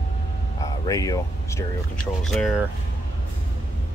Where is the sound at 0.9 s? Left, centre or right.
Centre.